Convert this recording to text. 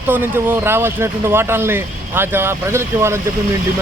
నుంచి రావాల్సినటువంటి వాటాలని ఆ ప్రజలకు ఇవ్వాలని చెప్పి మేము డిమాండ్.